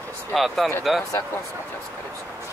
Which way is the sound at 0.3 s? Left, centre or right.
Centre.